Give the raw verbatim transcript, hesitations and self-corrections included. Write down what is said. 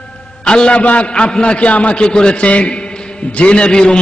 আল্লাহ পাক আপনাকে আমাকে করেছেন। যে নবীর।